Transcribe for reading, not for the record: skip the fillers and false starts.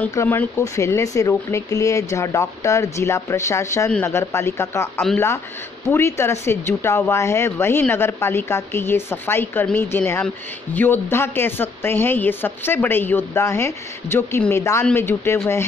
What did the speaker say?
संक्रमण को फैलने से रोकने के लिए जहां डॉक्टर, जिला प्रशासन, नगर पालिका का अमला पूरी तरह से जुटा हुआ है, वहीं नगर पालिका के ये सफाई कर्मी, जिन्हें हम योद्धा कह सकते हैं, ये सबसे बड़े योद्धा हैं जो कि मैदान में जुटे हुए हैं।